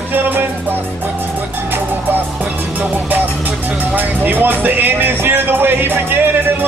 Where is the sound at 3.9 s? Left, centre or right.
Right.